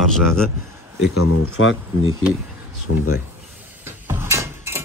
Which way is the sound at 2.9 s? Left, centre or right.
Left.